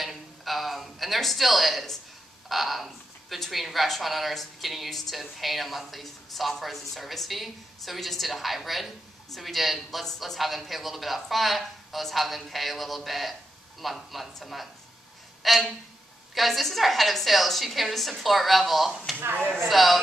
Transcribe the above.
And there still is, between restaurant owners getting used to paying a monthly software as a service fee. So we just did a hybrid. So we did, let's have them pay a little bit up front, or let's have them pay a little bit month to month. And guys, this is our head of sales. She came to support Revel. So.